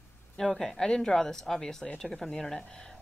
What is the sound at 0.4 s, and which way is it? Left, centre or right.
Speech, centre.